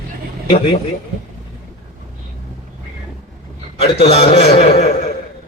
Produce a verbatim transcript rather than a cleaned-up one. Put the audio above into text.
அடுத்ததாக.